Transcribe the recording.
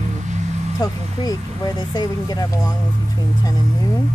Token Creek, where they say we can get our belongings between 10 and noon.